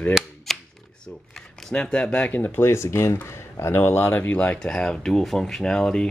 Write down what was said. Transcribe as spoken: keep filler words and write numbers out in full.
Very easily. So snap that back into place again. I know a lot of you like to have dual functionality.